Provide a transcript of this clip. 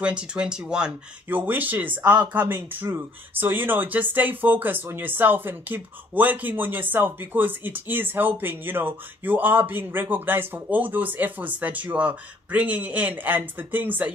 2021. Your wishes are coming true. So, you know, just stay focused on yourself and keep working on yourself, because it is helping. You know, you are being recognized for all those efforts that you are bringing in and the things that